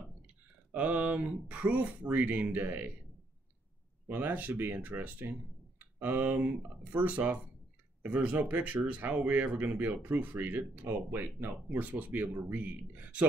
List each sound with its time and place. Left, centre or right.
0.7 s speech: centre
4.1 s speech: right